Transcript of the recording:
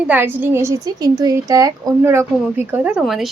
দার্জিলিং এসেছি, কিন্তু এটা এক অন্যরকম অভিজ্ঞতা তোমাদের।